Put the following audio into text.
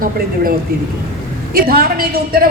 നമ്മൾ ഇന്നിവിടെ എത്തിയിരിക്കുന്നത്. ഈ ധാർമ്മിക.